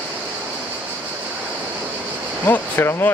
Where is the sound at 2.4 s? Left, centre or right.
Left.